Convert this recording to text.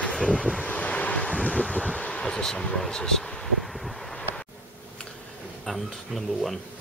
As the sun rises. And number one.